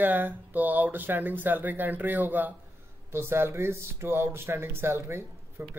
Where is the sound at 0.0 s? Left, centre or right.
Right.